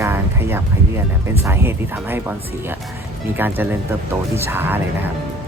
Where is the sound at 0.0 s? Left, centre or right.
Centre.